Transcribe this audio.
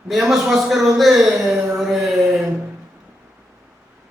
இந்த எம்எஸ் பாஸ்கர் வந்து ஒரு